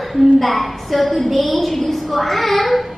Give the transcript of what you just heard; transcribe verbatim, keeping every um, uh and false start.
Back. So today, introduce ko ang